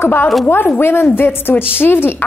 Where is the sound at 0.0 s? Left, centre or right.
Left.